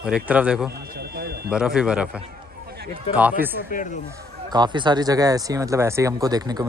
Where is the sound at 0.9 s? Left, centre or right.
Right.